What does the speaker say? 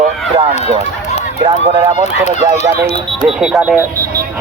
ক্রীড়াঙ্গন। ক্রীড়াঙ্গনের এমন কোনো জায়গা নেই যে সেখানে।